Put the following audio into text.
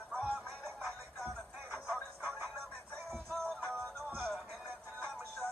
Man, they might lay down a dick. So this codeine up and take me to another world. And that.